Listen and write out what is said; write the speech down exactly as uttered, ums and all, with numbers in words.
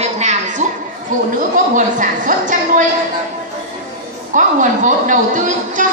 Việc làm giúp phụ nữ có nguồn sản xuất chăn nuôi, có nguồn vốn đầu tư cho.